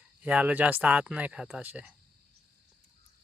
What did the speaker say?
याला जास्त आत नाही खात असे.